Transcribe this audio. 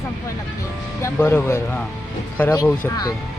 संपवायला लागते. बरोबर, हां, खराब होऊ शकते.